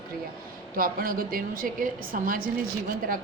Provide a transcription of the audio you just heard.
પ્રક્રિયા. તો આ પણ અગત્યનું છે કે સમાજને જીવંત રાખવા.